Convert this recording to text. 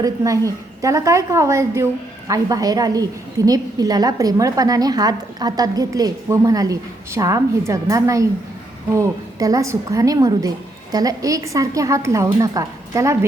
करीत नाही. त्याला काय खावयास देऊ? आई बाहेर आली. तिने पिलाला प्रेमळपणाने हातात घेतले व म्हणाली, श्याम हे जगणार नाही हो. त्याला सुखाने मरू दे. त्याला एकसारखे हात लावू नका. त्याला.